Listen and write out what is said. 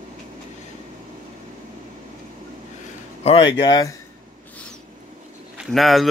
All right, guys. Now